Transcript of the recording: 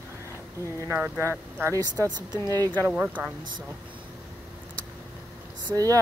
You know, that at least that's something that you gotta work on. So yeah.